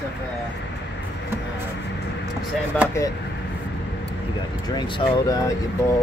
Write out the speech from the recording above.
Of a sand bucket. You got your drinks holder, your ball.